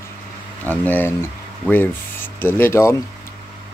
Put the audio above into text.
And then with the lid on,